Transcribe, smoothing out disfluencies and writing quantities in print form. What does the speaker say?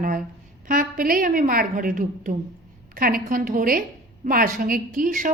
নয়। ফাঁক পেলেই আমি মার ঘরে ঢুকতুম। খানিকক্ষণ ধরে মার সঙ্গে কী সব।